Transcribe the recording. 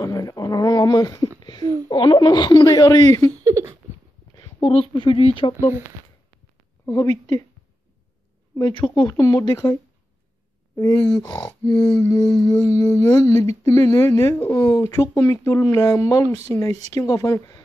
Ananın amı. Ananın amını yarayayım. Orospu çocuğu hiç atlama. Aha bitti. Ben çok korktum Mordecai. Ne bitti mi ne? Oo, çok komikti oğlum lan. Mal mısın lan? Sikim kafanı.